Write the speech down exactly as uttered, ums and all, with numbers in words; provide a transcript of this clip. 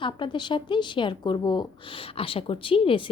আপনাদের সাথে শেয়ার করব। আশা করছি রেসিপি।